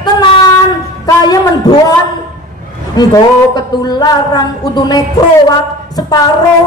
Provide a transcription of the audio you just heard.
Tenan, kaya mendoan. Engko ketularan untune krowak separo.